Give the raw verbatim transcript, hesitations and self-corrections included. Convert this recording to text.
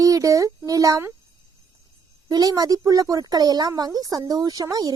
வீடு, நிலம், விலை மதிப்புள்ள பொருட்களை எல்லாம் வாங்கி சந்தோஷமா.